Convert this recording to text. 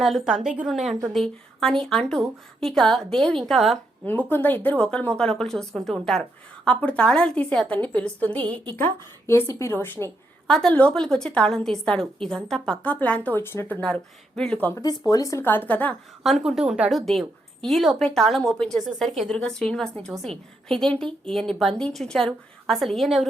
తన దగ్గర ఉన్నాయి అంటుంది అని అంటూ ఇక దేవ్ ఇంకా ముకుంద ఇద్దరు ఒకరి మోకాలు ఒకరు చూసుకుంటూ ఉంటారు. అప్పుడు తాళాలు తీసే అతన్ని పిలుస్తుంది ఇక ఏసీపీ రోషిని. అతను లోపలికి వచ్చి తాళం తీస్తాడు. ఇదంతా పక్కా ప్లాన్తో వచ్చినట్టున్నారు, వీళ్ళు కొంపతీసి పోలీసులు కాదు కదా అనుకుంటూ ఉంటాడు దేవ్. ఈలోపే తాళం ఓపెన్ చేసేసరికి ఎదురుగా శ్రీనివాస్ని చూసి, ఇదేంటి ఈయన్ని బంధించుంచారు, అసలు ఈయనెవరు?